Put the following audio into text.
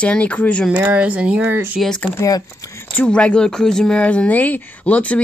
Sandy Cruz Ramirez, and here she is compared to regular Cruz Ramirez, and they look to be